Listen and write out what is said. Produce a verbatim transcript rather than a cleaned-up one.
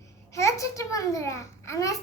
Hello ছোট্ট বন্ধুরা, আমি আজ।